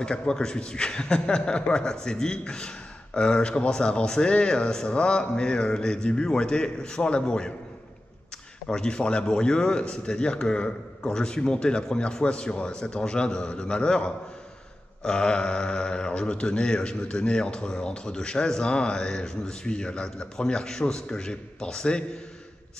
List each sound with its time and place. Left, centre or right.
0.0 s speech: centre
8.6 s speech: centre